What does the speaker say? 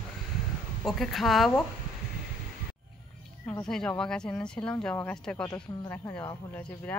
ওকে খাওয়াবো। সেই জবা গাছ এনেছিলাম, জবা গাছটা কত সুন্দর এখন জবা ফুল হয়েছে, বিরাট।